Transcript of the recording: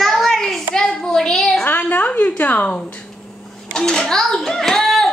Know what a surfboard is. I know you don't. You know you don't.